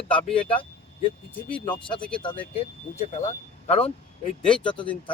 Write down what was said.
দাবি এটা যে পৃথিবীর নকশা থেকে তাদেরকে মুছে ফেলা, কারণ এই দেশ যতদিন।